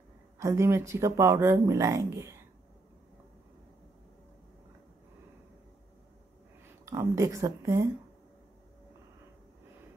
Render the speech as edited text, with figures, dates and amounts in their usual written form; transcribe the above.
हल्दी मिर्ची का पाउडर मिलाएंगे। आप देख सकते हैं।